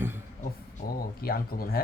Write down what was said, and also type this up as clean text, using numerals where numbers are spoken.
ও কি আনকমন, হ্যাঁ।